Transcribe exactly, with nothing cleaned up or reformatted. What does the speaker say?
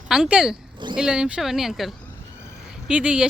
Uncle, ಇಲ್ಲ ನಿಮಿಷ ಬನ್ನಿ ಅಂಕಲ್. ಇದು.